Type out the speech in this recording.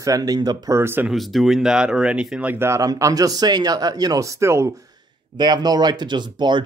Defending the person who's doing that or anything like that. I'm just saying, you know, still, they have no right to just barge